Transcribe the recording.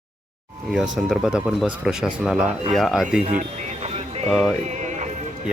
या संदर्भात आपण बस प्रशासनाला याआधीही.